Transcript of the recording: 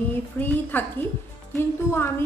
Free থাকি, কিন্তু আমি।